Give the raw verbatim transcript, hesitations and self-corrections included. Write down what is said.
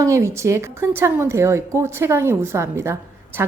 위치에 큰 창문 되어 있고 채광이 우수합니다.